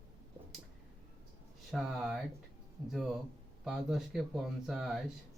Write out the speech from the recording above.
60 যোগ 5 দশকে 50।